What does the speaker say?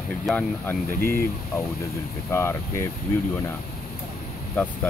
جان عندلیب او د ذوالفقار کیف ویډیو نه تاسو ته.